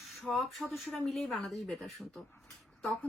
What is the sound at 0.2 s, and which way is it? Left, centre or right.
A woman's voice, centre.